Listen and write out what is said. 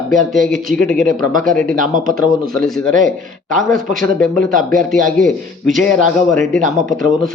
ಅಭ್ಯರ್ಥಿಯಾಗಿ ಚೀಕಟಗೆರೆ ಪ್ರಭಾಕರ್ ರೆಡ್ಡಿ ನಾಮಪತ್ರವನ್ನು ಸಲ್ಲಿಸಿದರೆ, ಕಾಂಗ್ರೆಸ್ ಪಕ್ಷದ ಬೆಂಬಲಿತ ಅಭ್ಯರ್ಥಿಯಾಗಿ ವಿಜಯ ರಾಘವ ರೆಡ್ಡಿ ನಾಮಪತ್ರವನ್ನು.